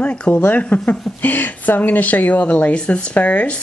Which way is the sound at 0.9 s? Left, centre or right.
Left.